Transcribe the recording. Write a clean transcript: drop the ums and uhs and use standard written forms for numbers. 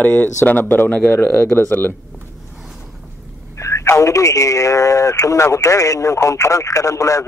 ስለነበረው ነገር ግለጽልን። እንግዲህ እስልምና ጉዳዩ ይህንን ኮንፈረንስ ቀደም ብሎ።